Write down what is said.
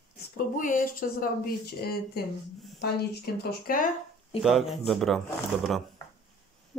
Spróbuję jeszcze zrobić tym palniczkiem troszkę i Tak, koniec. Dobra, dobra.